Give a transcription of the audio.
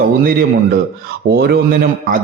സൗന്ദര്യമുണ്ട്. ഓരോന്നിനും.